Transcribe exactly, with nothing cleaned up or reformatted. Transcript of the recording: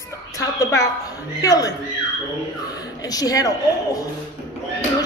Talked about healing. And she had an oil. When